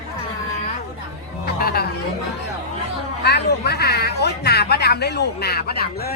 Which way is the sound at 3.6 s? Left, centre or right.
Left.